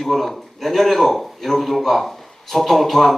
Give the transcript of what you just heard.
직원은 내년에도 여러분들과 소통을 통한.